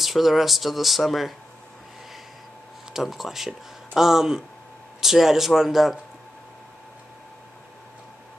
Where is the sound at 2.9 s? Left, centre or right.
Centre.